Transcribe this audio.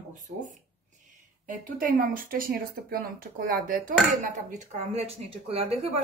Gusów. Tutaj mam już wcześniej roztopioną czekoladę. To jedna tabliczka mlecznej czekolady, chyba